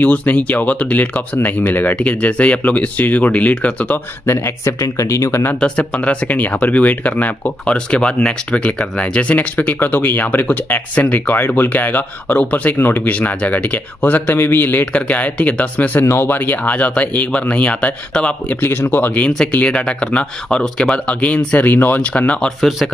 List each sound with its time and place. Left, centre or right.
0.0 s speech: centre
4.9 s speech: left
5.6 s speech: centre
18.6 s speech: left
22.6 s speech: centre